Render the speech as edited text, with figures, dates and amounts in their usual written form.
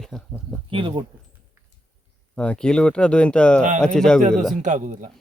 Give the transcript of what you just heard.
ಕೀಲು ಕೊಟ್ಟು. ಹಾಂ, ಕೀಲು ಬಿಟ್ಟರೆ ಅದು ಎಂತ ಆಚೆ ಈಚೆ ಆಗುದಿಲ್ಲ. ಮತ್ತೆ ಅದು ಸಿಂಕ್ ಆಗುದಿಲ್ಲ.